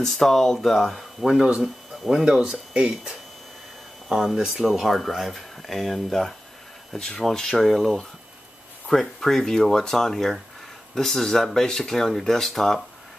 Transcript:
Installed Windows 8 on this little hard drive, and I just want to show you a little quick preview of what's on here. This is basically on your desktop.